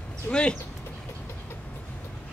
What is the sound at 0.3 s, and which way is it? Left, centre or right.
Speech, centre.